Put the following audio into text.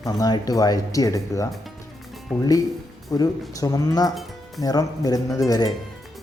നന്നായിട്ട് വഴറ്റിയെടുക്കുക. ഉള്ളി ഒരു ചുമന്ന നിറം വരുന്നത് വരെ.